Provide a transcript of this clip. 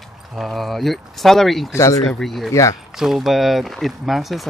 Your salary increases every year. Yeah. So, but it maxes.